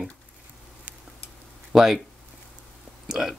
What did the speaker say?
Like,